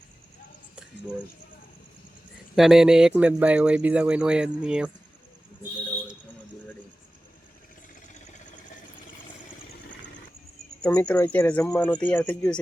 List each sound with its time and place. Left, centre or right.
2.6 s speech: centre
8.0 s a sound: left
10.8 s speech: centre